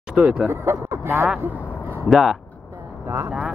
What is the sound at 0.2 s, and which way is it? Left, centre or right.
Speech, centre.